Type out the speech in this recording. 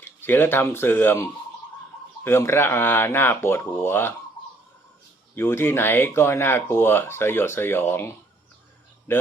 ศีลธรรมเสื่อม เอื่อมระอาหน้าปวดหัว อยู่ที่ไหนก็น่ากลัวสยดสยอง